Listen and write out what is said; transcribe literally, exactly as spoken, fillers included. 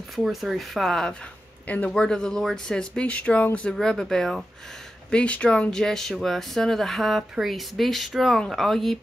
Four through five. And the word of the Lord says, Be strong, Zerubbabel. Be strong, Jeshua, son of the high priest. Be strong, all ye